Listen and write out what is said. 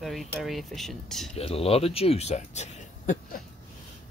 Very, very efficient. Get a lot of juice out.